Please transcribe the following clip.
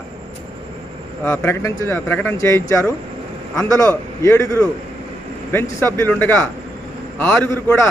ప్రకటన చేయించారు. అందులో 7 బెంచ్ సభ్యులు ఉండగా 6 కూడా.